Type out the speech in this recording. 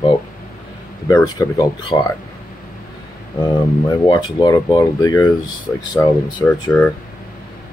About the beverage company called Cott. I watch a lot of bottle diggers like Sal the Searcher.